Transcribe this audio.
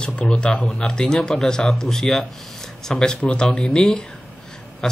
10 tahun. Artinya pada saat usia sampai 10 tahun ini